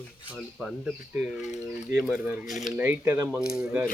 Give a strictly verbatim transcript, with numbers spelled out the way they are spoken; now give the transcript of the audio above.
அந்த இப்போ அந்த பிட்டு இதே மாதிரி தான் இருக்குது. இதில் லைட்டாக தான் மங்கு இதாக.